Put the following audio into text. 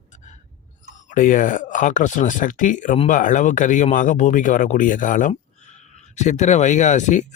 உடைய ஆக்கர்ஷண சக்தி ரொம்ப அளவுக்கு அதிகமாக பூமிக்கு வரக்கூடிய காலம். சித்திரை, வைகாசி.